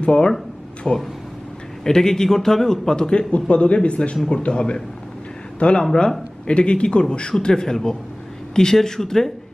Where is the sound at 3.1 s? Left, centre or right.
Left.